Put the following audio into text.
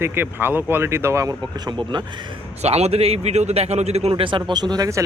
থেকে ভালো কোয়ালিটি দেওয়া আমার পক্ষে সম্ভব না। সো আমাদের এই ভিডিওতে দেখানো যদি কোনো ড্রেস আর পছন্দ থাকে, চাইলে।